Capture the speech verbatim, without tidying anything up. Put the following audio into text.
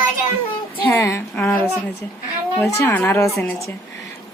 হ্যাঁ, আনারস এনেছে, বলছে আনারস এনেছে।